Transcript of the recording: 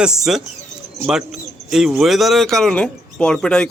এসছে, বাট এই ওয়েদারের কারণে পরপেটাই।